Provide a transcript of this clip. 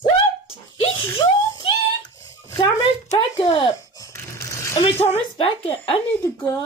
What? Is you okay? Thomas, back up. I mean, Thomas, back up. I need to go.